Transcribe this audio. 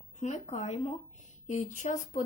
Вмикаємо і час.